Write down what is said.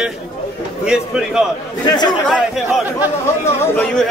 He is pretty hard. I got hit hard. But you.